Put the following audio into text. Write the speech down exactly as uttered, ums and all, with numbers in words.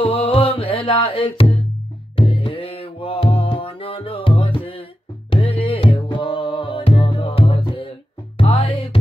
መላእክት ርእይዎ ኖሎት ርእይዎ ኖሎት።